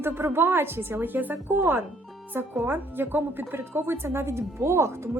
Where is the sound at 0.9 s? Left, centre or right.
Right.